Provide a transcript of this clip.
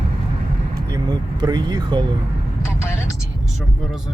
І ми приїхали. Попереду. І щоб ви розуміли,